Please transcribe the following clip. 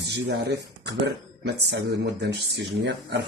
Tejjid Arrif qbel ma tesɛeddud lmudda-nnec ssijniya,